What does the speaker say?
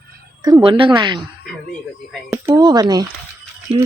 ทั้งบนทั้งล่าง นี่ก็สิให้ ปูบัดนี้